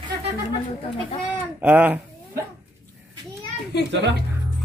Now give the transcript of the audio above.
Ah. Sarap.